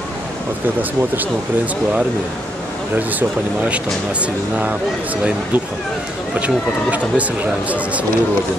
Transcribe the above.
Вот когда смотришь на украинскую армию, прежде всего понимаешь, что она сильна своим духом. Почему? Потому что мы сражаемся за свою родину.